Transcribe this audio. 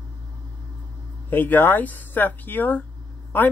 Hey guys, Seth here. I